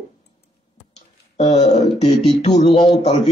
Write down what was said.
Des tournois entre.